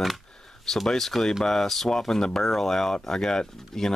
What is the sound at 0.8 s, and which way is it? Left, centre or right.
Speech, centre.